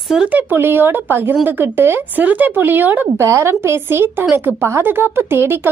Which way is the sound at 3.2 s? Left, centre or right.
Right.